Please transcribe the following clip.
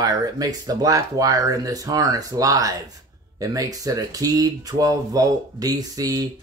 It makes the black wire in this harness live. It makes it a keyed 12 volt DC.